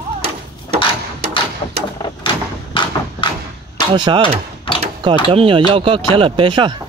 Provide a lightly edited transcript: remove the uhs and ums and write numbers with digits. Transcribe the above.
Ua sawv, kom cov me nyuam yaus koj khiav lawm pem soj.